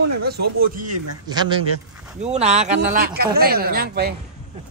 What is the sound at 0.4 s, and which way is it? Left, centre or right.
Speech, right.